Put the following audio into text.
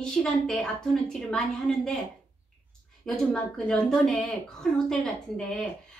이 시간대 afternoon tea를 많이 하는데 요즘 막 그 런던에 큰 호텔 같은데.